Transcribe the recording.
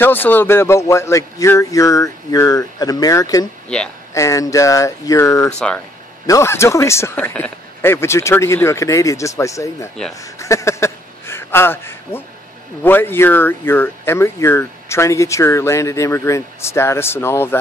Tell us a little bit about what, like, you're an American. Yeah. And you're... I'm sorry. No, don't be sorry. Hey, but you're turning into a Canadian just by saying that. Yeah. What you're trying to get your landed immigrant status and all of that.